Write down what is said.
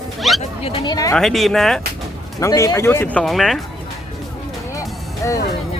อยู่ตรงนี้นะ เอาให้ดีมนะ น้องดีมอายุ 12 นะ เออ